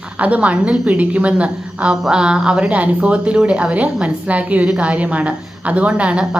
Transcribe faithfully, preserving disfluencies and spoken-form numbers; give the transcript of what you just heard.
അത് മണ്ണിൽ പിടിക്കുമെന്ന് അവരുടെ അനുഭവത്തിലൂടെ അവർ മനസ്സിലാക്കിയ ഒരു കാര്യമാണ്. അതുകൊണ്ടാണ്.